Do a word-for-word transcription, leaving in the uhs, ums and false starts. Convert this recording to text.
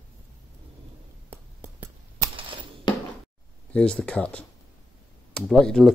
Here's the cut. I'd like you to look.